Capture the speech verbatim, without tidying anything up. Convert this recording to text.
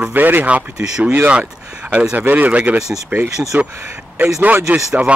We're very happy to show you that, and it's a very rigorous inspection. So it's not just a